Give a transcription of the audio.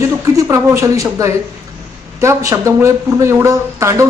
तो किती प्रभावशाली शब्द आहे. त्या शब्दामुळे पूर्ण एवढं तांडव.